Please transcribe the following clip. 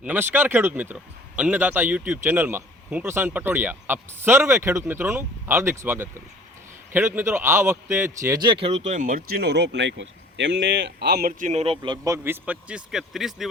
નમસ્કાર ખેડૂત મિત્રો, અન્નદાતા યુટ્યુબ ચેનલમાં હું પ્રશાંત પટોડિયા આપ સર્વે ખેડૂત મિત્રોનું હાર્દિક સ્વાગત કરું છું. ખેડૂત મિત્રો, આ વખતે જે જે ખેડૂતોએ મરચીનો રોપ નાખ્યો છે એમને આ મરચીનો રોપ લગભગ 20, 25 કે 30 દિવસ.